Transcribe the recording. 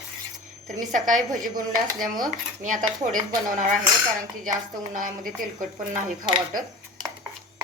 तर मी सकाळी भजी बनवले असल्यामुळं मी आता थोडेच बनवणार आहे, कारण की जास्त उन्हाळ्यामध्ये तेलकट पण नाही खावं वाटत.